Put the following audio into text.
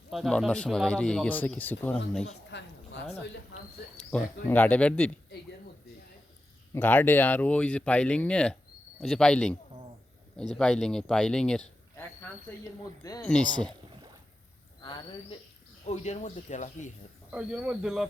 বন্যার সময় বাইরে গেছে, কিছু করার নাই। গার্ডে বের দিবি গার্ডে। আর ওই যে পাইলিং নিয়ে, ওই যে পাইলিং, ওই যে পাইলিং, এই পাইলিং এর নিচে। আর ওইটার মধ্যে তেলাপিয়া। ওইটার মধ্যে।